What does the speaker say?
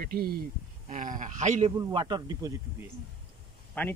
ଏଠି ହାଇ ଲେବୁଲ୍ water deposit ହୁଏ ପାଣି।